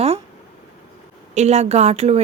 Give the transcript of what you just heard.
ఇలా ఘాట్లు.